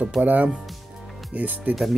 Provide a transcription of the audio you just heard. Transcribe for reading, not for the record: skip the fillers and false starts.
Para también.